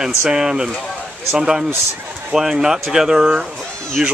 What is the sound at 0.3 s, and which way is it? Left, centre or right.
Speech, centre.